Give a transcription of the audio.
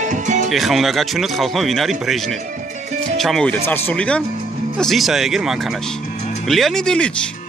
ეხა უნდა გაჩვენოთ ხალხმა ვინ არის ბრეჟნევი. ჩამოვიდა წარსულიდან და ზის აი ეგერ მანქანაში. ლეონიდ ილიჩ!